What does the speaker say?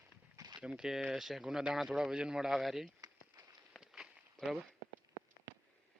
કેમ કે શેંગુના દાણા થોડા વજનવાળા આવે રહી, બરાબર.